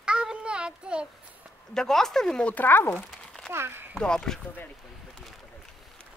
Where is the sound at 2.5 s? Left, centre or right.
Left.